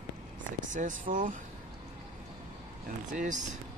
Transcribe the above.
Successful. And this.